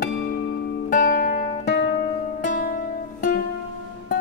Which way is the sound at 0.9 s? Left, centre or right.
Left.